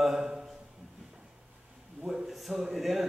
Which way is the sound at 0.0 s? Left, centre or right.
Centre.